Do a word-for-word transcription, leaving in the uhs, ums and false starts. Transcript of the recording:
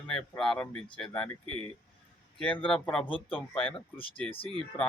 ప్రారంభించేదానికి కేంద్ర ప్రభుత్వం పైన కృషి చేసి ఈ ప్రా.